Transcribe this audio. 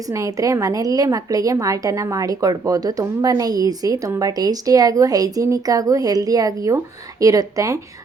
ಸ್ನೇಹಿತರೆ, ಮನೆಯಲ್ಲೇ ಮಕ್ಕಳಿಗೆ ಮಾಲ್ಟನ್ನು ಮಾಡಿ ಕೊಡ್ಬೋದು. ತುಂಬಾ ಈಸಿ, ತುಂಬ ಟೇಸ್ಟಿಯಾಗೂ ಹೈಜಿನಿಕ್ಕಾಗೂ ಹೆಲ್ದಿಯಾಗಿಯೂ ಇರುತ್ತೆ.